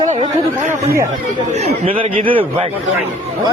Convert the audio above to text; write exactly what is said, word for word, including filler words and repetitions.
મેં તને કીધું હતું ભાઈ.